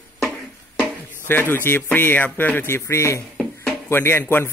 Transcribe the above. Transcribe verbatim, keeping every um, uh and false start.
เสื้อชูชีพฟรีครับเสื้อชูชีพฟรี กวนเรียนกวน